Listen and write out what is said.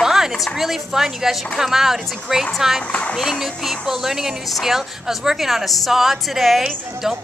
Fun. It's really fun. You guys should come out. It's a great time meeting new people, learning a new skill. I was working on a saw today. Don't